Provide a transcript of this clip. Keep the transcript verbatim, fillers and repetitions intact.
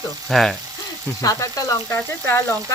তো? হ্যাঁ। সাত আটটা লঙ্কা আছে, তা লঙ্কা।